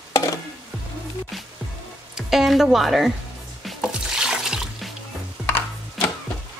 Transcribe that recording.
And the water.